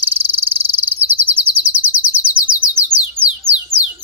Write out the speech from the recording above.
(no speech)